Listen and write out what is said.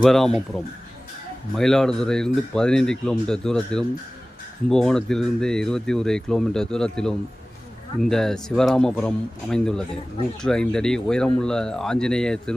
Sivaramapuram மயிலாடுதுறையிலிருந்து 15 kilometre தூரத்திலும், கும்பகோணத்திலிருந்து 21 kilometre தூரத்திலும் இந்த சிவராமபுரம் அமைந்துள்ளது. 105 அடி உயரமுள்ள ஆஞ்சநேய